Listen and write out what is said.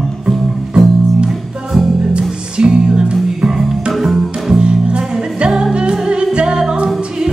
Une pomme sur un mur rêve d'un peu d'aventure.